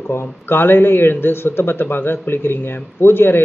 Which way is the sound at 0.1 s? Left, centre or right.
Left.